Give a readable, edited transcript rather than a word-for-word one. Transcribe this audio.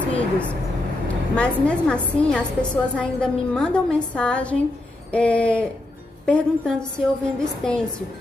Vídeos. Mas mesmo assim, as pessoas ainda me mandam mensagem perguntando se eu vendo estêncil.